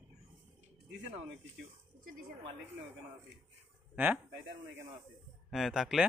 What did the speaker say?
দিছে না অনেক কিছু। মালিক না কেন আছে? হ্যাঁ? দাইদার মনে কেন আছে? হ্যাঁ, থাকলে।